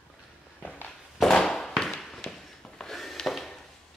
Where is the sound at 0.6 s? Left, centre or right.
Left.